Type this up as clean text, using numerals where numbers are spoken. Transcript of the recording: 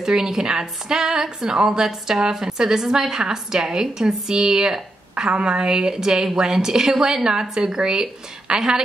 Through and you can add snacks and all that stuff. And so this is my past day. You can see how my day went. It went not so great. I had a